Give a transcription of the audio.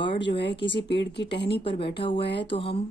Bird जो है किसी पेड़ की टहनी पर बैठा हुआ है तो हम।